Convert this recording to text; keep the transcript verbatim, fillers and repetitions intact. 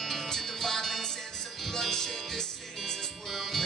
To the violence and the bloodshed that stains this world.